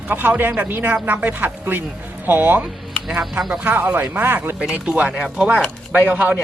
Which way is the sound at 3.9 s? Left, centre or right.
Right.